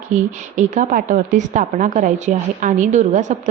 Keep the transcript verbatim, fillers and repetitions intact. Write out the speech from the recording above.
ही एका पाटावरती स्थापना करायची आहे आणि दुर्गा सप्त.